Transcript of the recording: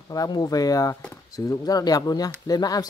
Các bác mua về sử dụng rất là đẹp luôn nhá. Lên mã em.